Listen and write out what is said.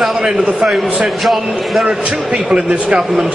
The other end of the phone said, "John, there are two people in this government.